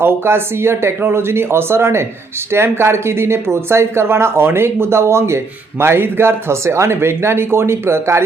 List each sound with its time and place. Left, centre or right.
0.0 s speech: right